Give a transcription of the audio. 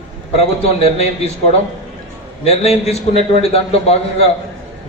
ప్రభుత్వం నిర్ణయం తీసుకోవడం, నిర్ణయం తీసుకున్నటువంటి దాంట్లో భాగంగా.